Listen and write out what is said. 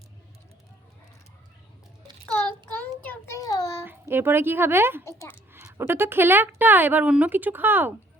এরপরে কি খাবে? ওটা তো খেলে একটা, এবার অন্য কিছু খাও।